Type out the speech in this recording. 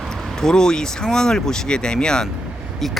도로 이 상황을 보시게 되면 이